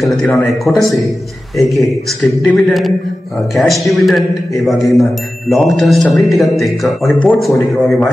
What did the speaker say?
කරලා තියෙනවා මේ කොටසේ ඒකේ split dividend, cash dividend, ඒ වගේම long term stability එකත් එක්ක ඔයාගේ පෝට්ෆෝලියෝ එක ඔයාගේ.